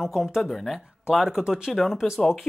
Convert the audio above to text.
No computador, né? Claro que eu tô tirando o pessoal que